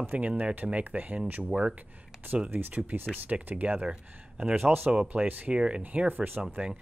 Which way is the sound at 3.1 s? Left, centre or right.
Right.